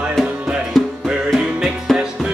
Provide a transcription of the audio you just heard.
Island, laddie, where you make fast to.